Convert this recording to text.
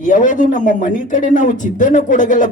ಯಾವುದು ನಮ್ಮ ಮನೆ ಕಡೆ ನಾವು ಚಿತ್ತನ ಕೊಡಗಲ್ಲ.